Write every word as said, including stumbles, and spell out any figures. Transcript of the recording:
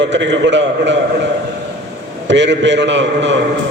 ఒక్కరికి కూడా పేరు పేరున.